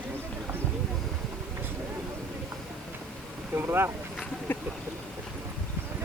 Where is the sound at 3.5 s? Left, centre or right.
Right.